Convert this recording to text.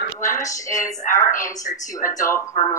Blemish is our answer to adult hormone.